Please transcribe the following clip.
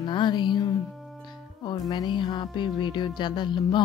बना रही हूँ। और मैंने यहाँ पे वीडियो ज़्यादा लंबा।